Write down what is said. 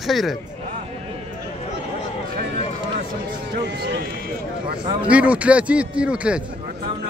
خيرات. 32 32. عطاونا.